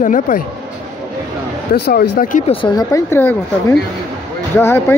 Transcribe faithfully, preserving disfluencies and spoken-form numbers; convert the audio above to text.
Né, pai? Pessoal, isso daqui, pessoal, já é pra entrega, ó, tá vendo? Já vai pra